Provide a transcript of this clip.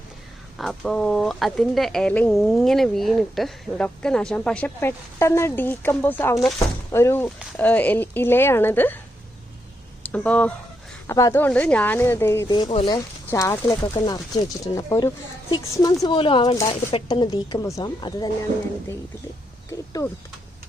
അപ്പോൾ അതിന്റെ ഇല ഇങ്ങനെ വീണിട്ട് ഇവിടെയൊക്കെ നാശം. പക്ഷെ പെട്ടെന്ന് ഡീകമ്പോസ് ആവുന്ന ഒരു ഇലയാണിത്. അപ്പോൾ അതുകൊണ്ട് ഞാൻ ഇതേപോലെ ചാക്കിലൊക്കെ നിറച്ച് വെച്ചിട്ടുണ്ട്. അപ്പോൾ ഒരു 6 months പോലും ആവണ്ട, ഇത് പെട്ടെന്ന് ഡീകമ്പോസ് ആവും. അത് തന്നെയാണ് ഞാനിത് ഇതിൽ ഇട്ട് കൊടുത്തത്.